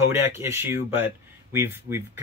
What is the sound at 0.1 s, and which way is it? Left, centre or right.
Speech, centre.